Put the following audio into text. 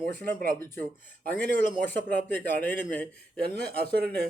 മോഷണം പ്രാപിച്ചു. അങ്ങനെയുള്ള മോക്ഷപ്രാപ്തി കാണേണമേ എന്ന് അസുരന്.